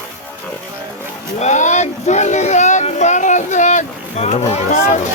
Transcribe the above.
Hello বন্ধুরা, আসসালামু।